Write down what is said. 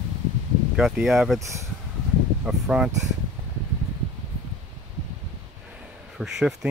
Got the Avids up front for shifting.